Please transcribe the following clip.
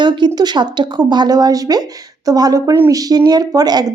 কিন্তু স্বাদটা খুব ভালো আসবে। তো ভালো করে মিশিয়ে নেওয়ার পর।